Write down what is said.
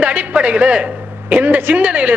அடிப்படையில, எந்த சிந்தனையில?